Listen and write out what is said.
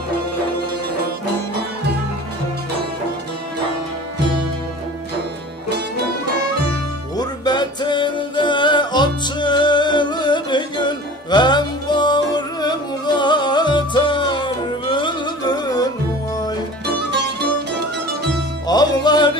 Gurbet elde açılır gül, gam bağrımda atar bülbül vay. Ağlar.